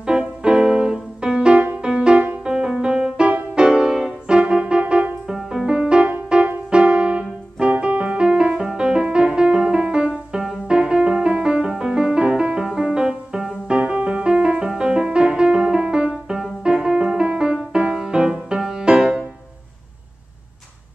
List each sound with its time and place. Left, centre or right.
0.0 s music: centre